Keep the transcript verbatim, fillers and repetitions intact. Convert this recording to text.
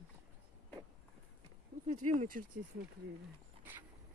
Ну, хоть мы чертей смотрели.